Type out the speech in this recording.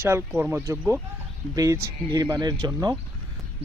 বিশাল কর্মযোগ্য bridge নির্মাণের জন্য।